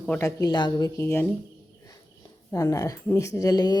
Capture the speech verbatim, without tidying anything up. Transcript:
কটা কী লাগবে কী জানি। রান্না মিস্ত্রিটা লেগে।